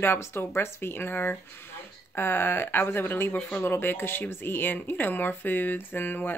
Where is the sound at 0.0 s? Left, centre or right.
Left.